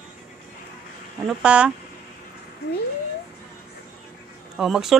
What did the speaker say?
Ano pa? Green. Oh, magsulat.